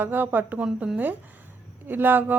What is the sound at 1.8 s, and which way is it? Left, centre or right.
Speech, right.